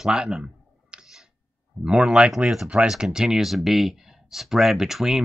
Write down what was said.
Platinum. More than likely, if the price continues to be spread between